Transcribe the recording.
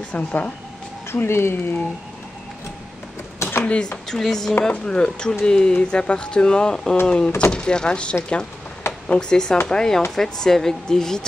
Sympa. Tous les immeubles, tous les appartements ont une petite terrasse chacun. Donc c'est sympa et en fait c'est avec des vitres.